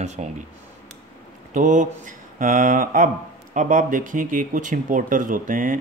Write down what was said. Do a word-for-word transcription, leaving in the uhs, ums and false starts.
होंगी। तो अब अब आप देखें कि कुछ इंपोर्टर्स होते हैं।